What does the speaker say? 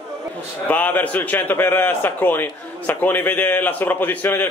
Va verso il centro per Sacconi. Sacconi vede la sovrapposizione del